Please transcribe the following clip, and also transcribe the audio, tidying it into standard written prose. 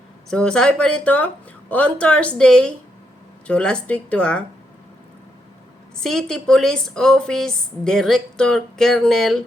So sabi pa dito, on Thursday, so last week to City Police Office Director Colonel.